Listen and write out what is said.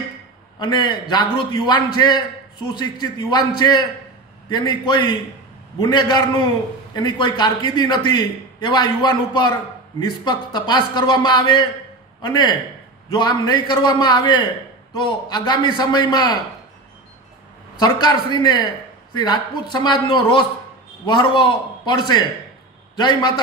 અને જાગૃત યુવાન છે, સુશિક્ષિત યુવાન છે, તેની કોઈ ગુનેગારનું એની કોઈ કારકિર્દી નથી. એવા યુવાન ઉપર નિષ્પક્ષ તપાસ કરવામાં આવે અને જો આમ નહીં કરવામાં આવે તો આગામી સમયમાં સરકારશ્રીને શ્રી રાજપૂત સમાજનો રોષ વહરવો પડશે. જય માતા.